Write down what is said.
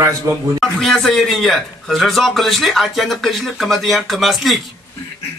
Qilgansan yeringga rizo qilishlik, aytganni qilishlik, qilma degan qilmaslik.